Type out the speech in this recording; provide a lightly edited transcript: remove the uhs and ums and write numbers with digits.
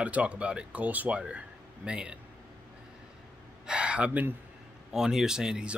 To talk about it. Cole Swider, man, I've been on here saying he's